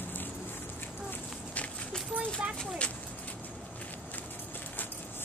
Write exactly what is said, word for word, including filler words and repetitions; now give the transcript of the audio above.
Oh, he's going backwards.